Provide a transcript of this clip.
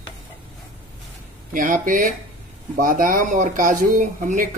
यहाँ पे बादाम और काजू हमने